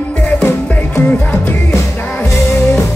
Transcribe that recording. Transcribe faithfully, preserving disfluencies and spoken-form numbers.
Never make her happy, and I had.